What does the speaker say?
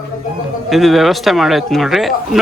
ಇದು ವ್ಯವಸ್ಥೆ ಮಾಡೈತೆ ನೋಡ್ರಿ.